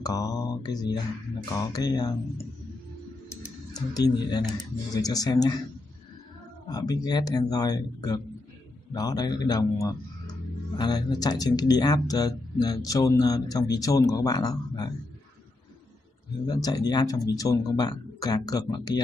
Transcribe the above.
Có cái gì đây? Nó có cái thông tin gì đây này, mình dịch cho xem nhé. Bitget enjoy cược đó, đây là cái đồng đây nó chạy trên cái DApp Tron, trong ví Tron của các bạn đó. Đấy. Hướng dẫn chạy DApp trong ví Tron của các bạn, cả cược nọ kia.